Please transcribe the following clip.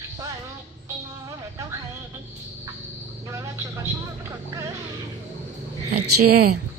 Hais tsi?